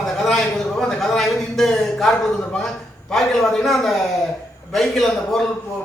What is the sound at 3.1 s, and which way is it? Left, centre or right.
A man's voice, centre.